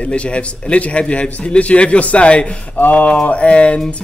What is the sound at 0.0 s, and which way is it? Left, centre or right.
A man's voice, left.